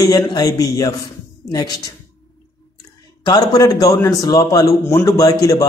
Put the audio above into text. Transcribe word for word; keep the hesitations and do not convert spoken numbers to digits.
A N I B F. Next, corporate governance లోపాలు, మొండు బాకీల.